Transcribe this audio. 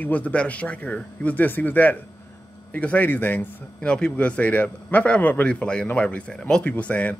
He was the better striker. He was this, he was that. You can say these things. You know, people could say that. Matter of fact, I really feel like nobody really saying that. Most people saying